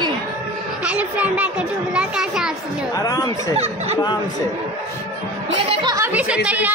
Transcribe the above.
Hello friend, back to vlog. कैसे आप लोग? आराम से, आराम से। ये देखो अभी से तैयार।